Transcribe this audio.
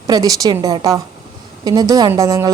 പ്രതിഷ്ഠയുണ്ട് കേട്ടോ. പിന്നെ ഇത് കണ്ടോ നിങ്ങൾ?